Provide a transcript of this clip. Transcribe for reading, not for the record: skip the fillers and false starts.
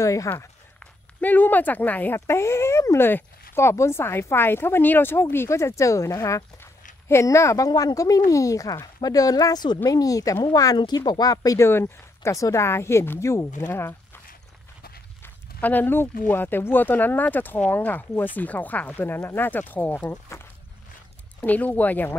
เลยค่ะ ไม่รู้มาจากไหนค่ะ เต็มเลยเกาะบนสายไฟ ถ้าวันนี้เราโชคดีก็จะเจอนะคะ เห็นน่ะบางวันก็ไม่มีค่ะ มาเดินล่าสุดไม่มี แต่เมื่อวานลุงคิดบอกว่าไปเดินกับโซดาเห็นอยู่นะคะ อันนั้นลูกวัว แต่วัวตัวนั้นน่าจะท้องค่ะวัวสีขาวๆตัวนั้นน่าจะท้อง อันนี้ลูกวัวอย่าง